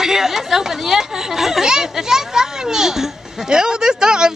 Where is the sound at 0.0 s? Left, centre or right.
Centre.